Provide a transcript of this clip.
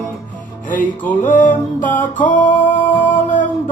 Hej, kolenda, kolenda.